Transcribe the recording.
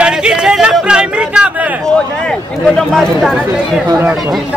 लड़की छेड़ना प्राइमरी काम है। इनको तो मर जाना चाहिए।